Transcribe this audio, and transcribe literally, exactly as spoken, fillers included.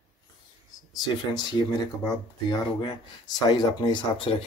सी friends, ये मेरे कबाब तैयार हो गए हैं। साइज़ अपने हिसाब से रखें।